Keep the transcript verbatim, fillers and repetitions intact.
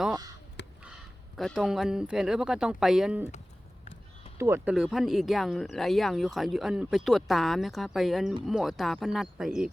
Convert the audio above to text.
นาะ ก็ต้องอันแฟนเอ้ยเพิ่นก็ต้องไปอัน ตรวจตะหรือพันอีกอย่างหลายอย่างอยู่ค่ะอยู่อันไปตรวจตาไหมคะไปอันหมอตาพนัดไปอีก